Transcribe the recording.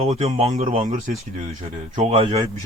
Kapatıyorum, bangır bangır ses gidiyor dışarıya. Çok acayip bir şey.